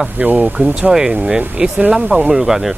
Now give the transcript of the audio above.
요 근처에 있는 이슬람 박물관을